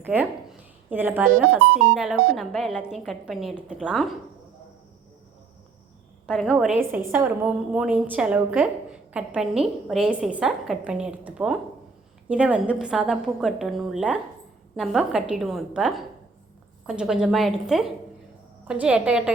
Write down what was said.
இதில் பாருங்கள், ஃபஸ்ட்டு இந்த அளவுக்கு நம்ம எல்லாத்தையும் கட் பண்ணி எடுத்துக்கலாம். பாருங்கள், ஒரே சைஸாக ஒரு 3 இன்ச் அளவுக்கு கட் பண்ணி ஒரே சைஸாக கட் பண்ணி எடுத்துப்போம். இதை வந்து சாதா பூ கட்டுற நூலில் நம்ம கட்டிடுவோம். இப்போ கொஞ்சம் கொஞ்சமாக எடுத்து கொஞ்சம் எட்ட எட்ட.